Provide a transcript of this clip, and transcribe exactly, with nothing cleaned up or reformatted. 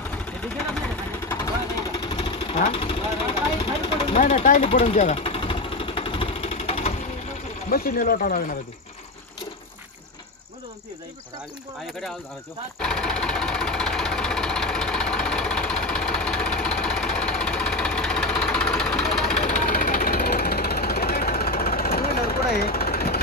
हा, नाही नाही, टायली पडून त्याला मशीनने लोटावं लागणार ते. टू व्हीलर कुठं आहे?